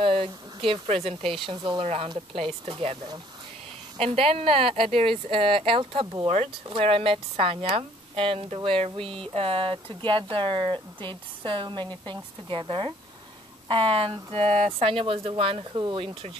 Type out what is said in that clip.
Give presentations all around the place together. And then there is ELTA board, where I met Sanja and where we together did so many things together. And Sanja was the one who introduced